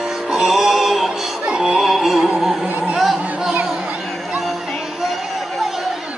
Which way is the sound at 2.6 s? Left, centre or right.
Right.